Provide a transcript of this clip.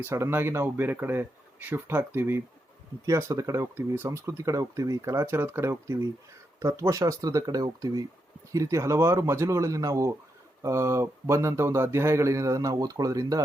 ಸಡನ್ನಾಗಿ ನಾವು ಬೇರೆ ಕಡೆ ಶಿಫ್ಟ್ ಆಗ್ತೀವಿ, ಇತಿಹಾಸದ ಕಡೆ ಹೋಗ್ತೀವಿ, ಸಂಸ್ಕೃತಿ ಕಡೆ ಹೋಗ್ತೀವಿ, ಕಲಾಚಾರದ ಕಡೆ ಹೋಗ್ತೀವಿ, ತತ್ವಶಾಸ್ತ್ರದ ಕಡೆ ಹೋಗ್ತೀವಿ. ಈ ರೀತಿ ಹಲವಾರು ಮಜಲುಗಳಲ್ಲಿ ನಾವು ಬಂದಂಥ ಒಂದು ಅಧ್ಯಾಯಗಳೇನಿದೆ ಅದನ್ನು ಓದ್ಕೊಳ್ಳೋದ್ರಿಂದ.